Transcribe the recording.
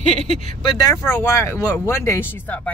But there for a while, well, one day she stopped by.